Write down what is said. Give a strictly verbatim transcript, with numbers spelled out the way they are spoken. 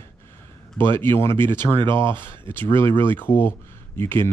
But you want to be to turn it off. It's really, really cool. You can